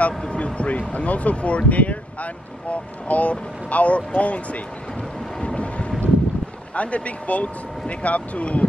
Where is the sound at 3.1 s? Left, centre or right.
Left.